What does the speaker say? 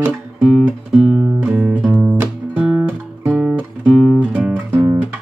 (no speech)